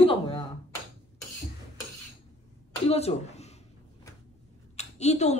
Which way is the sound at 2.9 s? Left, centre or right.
Left.